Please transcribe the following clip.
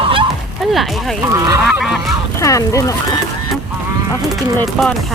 มันหลายค่ะอีหลี ห่านด้วยเนาะ เอาให้กินเลยป้อนค่ะ